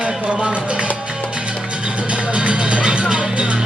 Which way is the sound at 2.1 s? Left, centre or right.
Right.